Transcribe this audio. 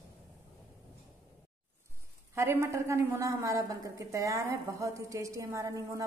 हरे मटर का निमोना हमारा बनकर के तैयार है। बहुत ही टेस्टी हमारा निमोना।